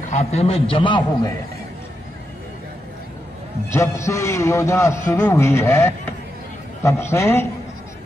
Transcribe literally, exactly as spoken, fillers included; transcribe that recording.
खाते में जमा हो गए हैं। जब से ये योजना शुरू हुई है तब से।